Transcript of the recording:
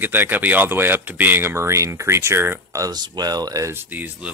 Get that guppy all the way up to being a marine creature, as well as these little